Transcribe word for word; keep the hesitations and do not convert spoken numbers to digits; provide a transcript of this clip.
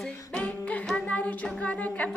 Bekka hanari.